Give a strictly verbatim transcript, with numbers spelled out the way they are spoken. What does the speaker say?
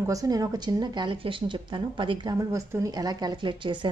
కోసం నేను ఒక చిన్న క్యాలిక్యులేషన్ చెప్తాను. పది గ్రాముల వస్తువుని ఎలా క్యాలిక్యులేట్ చేశాను.